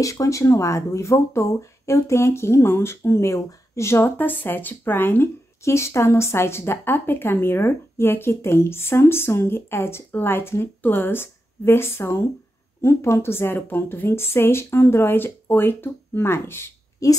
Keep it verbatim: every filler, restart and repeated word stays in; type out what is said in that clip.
Descontinuado e voltou, eu tenho aqui em mãos o meu J sete Prime, que está no site da A P K Mirror, e aqui tem Samsung Edge Lightning Plus, versão um ponto zero ponto vinte e seis, Android oito mais. E